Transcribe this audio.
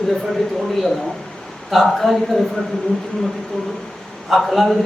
ರೆಫರ್ಟ್ರಿ ತೊಗೊಂಡಿಲ್ಲ ನಾವು. ತಾತ್ಕಾಲಿಕ ರೆಫರ್ಟ್ರಿ 3 ತಿಂಗಳು ಮಟ್ಟಿಗೆ ತೊಗೊಂಡು ಆ ಕಲಾವಿದರಿಗೆ.